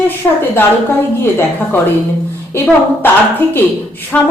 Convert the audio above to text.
সাথে দ্বারকায় গিয়ে দেখা করেন এবং তার থেকে।